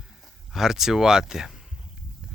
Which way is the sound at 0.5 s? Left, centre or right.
Centre.